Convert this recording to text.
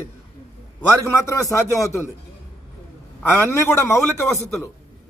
వారికి మాత్రమే సాధ్యం అవుతుంది. అవన్నీ కూడా మౌలిక వసతులు.